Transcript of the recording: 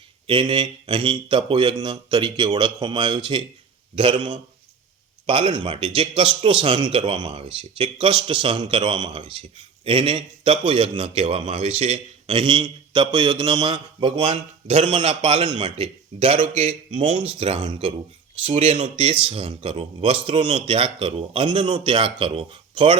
એને અહીં તપોયજ્ઞ તરીકે ઓળખવામાં આવ્યો છે. ધર્મ પાલન માટે જે કષ્ટો સહન કરવામાં આવે છે, જે કષ્ટ સહન કરવામાં આવે છે, એને તપોયજ્ઞ કહેવામાં આવે છે. અહીં તપોયજ્ઞમાં ભગવાન ધર્મના પાલન માટે ધારો કે મૌન ધારણ કરવું, સૂર્યનો તેજ સહન કરવો, વસ્ત્રોનો ત્યાગ કરવો, અન્નનો ત્યાગ કરવો, ફળ.